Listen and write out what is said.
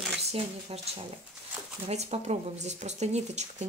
Все они торчали. Давайте попробуем. Здесь просто ниточек-то.